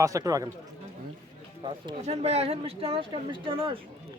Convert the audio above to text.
পাঁচটা একটু রাখেন। আসেন ভাই আসেন, মিষ্টি আনাস খান, মিষ্টি আনাস।